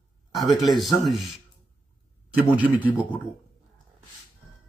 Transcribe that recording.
Avèk lèzanj ke Bondye mete bò kote w.